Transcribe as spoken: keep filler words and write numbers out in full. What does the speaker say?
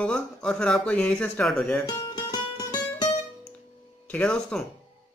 होगा और फिर आपको यहीं से स्टार्ट हो जाए। ठीक है दोस्तों।